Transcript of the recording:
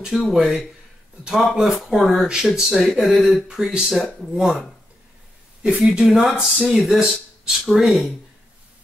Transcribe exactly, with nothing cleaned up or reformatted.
Two-way, the top left corner should say Edited Preset one. If you do not see this screen,